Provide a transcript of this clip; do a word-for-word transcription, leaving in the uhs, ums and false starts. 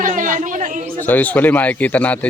So usually makikita natin.